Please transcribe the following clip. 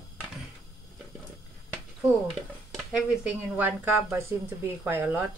Full everything in one cup, but seem to be quite a lot.